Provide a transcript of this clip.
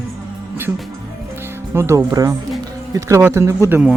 Тьфу. Ну добре. Відкривати не будемо.